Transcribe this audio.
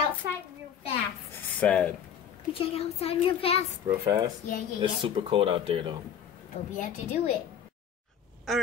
Outside real fast. Sad. We check outside real fast. Real fast? Yeah. It's super cold out there though. But we have to do it.